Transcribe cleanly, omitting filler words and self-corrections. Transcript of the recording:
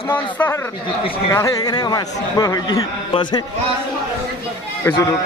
Monster. Kali ini Mas. Wah, iki. Wis.